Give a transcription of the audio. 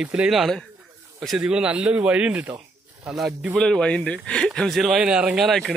Pipe ലൈനാണ്. പക്ഷെ ഇതിൽ കൂടെ നല്ലൊരു വഴിയുണ്ട് കേട്ടോ, നല്ല അടിപൊളി ഒരു വഴിയുണ്ട്. ജംഷീർ ഭായി ഇറങ്ങാനായിക്കണ്.